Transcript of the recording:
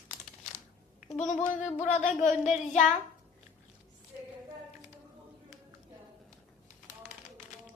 Bunu burada göndereceğim.